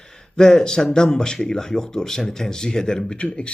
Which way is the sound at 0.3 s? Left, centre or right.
Centre.